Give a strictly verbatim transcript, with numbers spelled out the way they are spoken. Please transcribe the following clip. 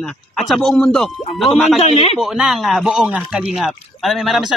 At sa buong mundo na Buong mundo, eh? tumatangkilik po ng ah, buong ah, Kalingap. Maraming maraming.